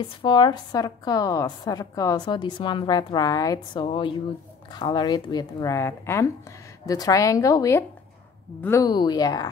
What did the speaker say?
Is for circle, circle. So this one red, right? So you color it with red, and the triangle with blue, yeah.